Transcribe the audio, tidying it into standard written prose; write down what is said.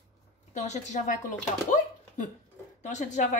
Então, a gente já vai colocar... Ui! Então, a gente já vai